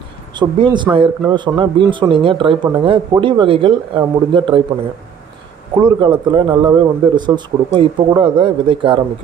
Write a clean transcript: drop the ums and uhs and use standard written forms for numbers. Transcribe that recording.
So beans நான் ஏற்கனவே சொன்னேன், பீன்ஸும் நீங்கள் ட்ரை பண்ணுங்கள். கொடி வகைகள் முடிஞ்சால் ட்ரை பண்ணுங்கள். குளிர்காலத்தில் நல்லாவே வந்து ரிசல்ட்ஸ் கொடுக்கும். இப்போ கூட அதை விதைக்க ஆரம்பிக்கலாம்.